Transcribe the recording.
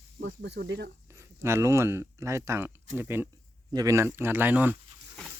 บ่สุดเด้เนาะ งัดลงอันไล่ตั้งอย่าเป็นงัดไล่นอน